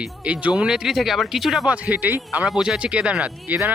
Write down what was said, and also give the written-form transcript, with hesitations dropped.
এই যমুনোত্রী থেকে আবার কিছুটা পথ হেঁটেই আমরা পৌঁছে যাচ্ছি কেদারনাথ।